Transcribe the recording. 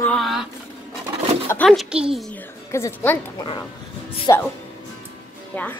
A pączki, because it's Lent tomorrow. So, yeah.